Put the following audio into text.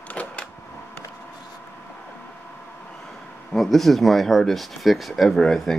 Well, this is my hardest fix ever, I think.